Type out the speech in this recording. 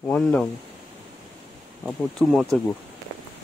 One down. About 2 more to go.